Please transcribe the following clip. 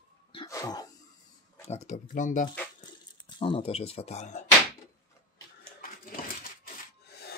O, tak to wygląda. Ono też jest fatalne.